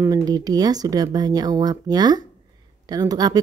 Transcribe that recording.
Mendidih ya, sudah banyak uapnya. Dan untuk api